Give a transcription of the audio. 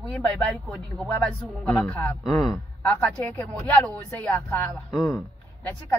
Buyimba bwe balikodinga obw'abazungu nga bakaaba. Akateekemu oli alowooze yakaaba. Dakiika.